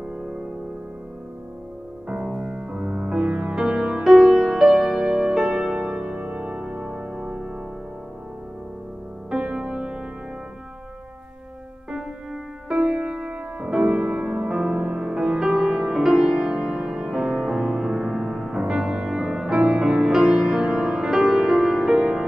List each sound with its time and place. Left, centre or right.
2.0 s music: centre
9.3 s music: centre
12.6 s music: centre
21.9 s music: centre